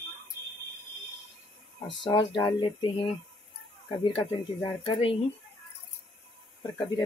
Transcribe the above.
और सॉस डाल लेते हैं। कबीर का तो इंतज़ार कर रही हूँ, पर कबीर।